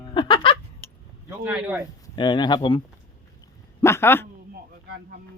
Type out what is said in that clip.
ยกง่ายด้วย เออนะครับผม มาครับ เหมาะกับการทำ